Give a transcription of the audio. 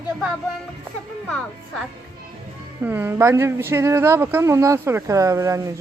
Acaba boyama kitabı mı alsak? Bence bir şeylere daha bakalım, ondan sonra karar ver anneciğim.